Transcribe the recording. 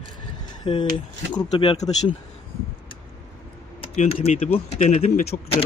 Grupta bir arkadaşın yöntemiydi bu. Denedim ve çok güzel.